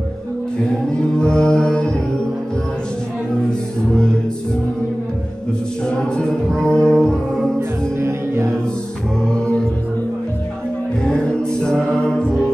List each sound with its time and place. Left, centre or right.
0.7 s a sound: centre
3.4 s a sound: centre
5.9 s music: centre
8.0 s music: right
9.2 s mantra: centre
11.1 s music: centre